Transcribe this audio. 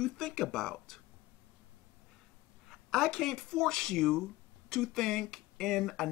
Think about. I can't force you to think in a